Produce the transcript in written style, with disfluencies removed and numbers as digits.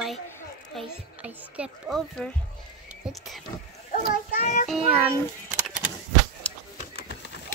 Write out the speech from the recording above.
I step over it and.